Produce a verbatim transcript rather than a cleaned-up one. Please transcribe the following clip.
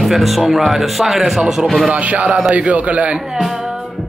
Vette songwriter, zangeres, alles erop en eraan. Shout out naar je girl Carlijn. Hallo.